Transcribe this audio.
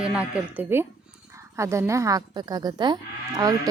ಏನು ಹಾಕಿರ್ತೀವಿ ಅದನ್ನೇ ಹಾಕಬೇಕಾಗತ್ತೆ. ಆವಾಗ.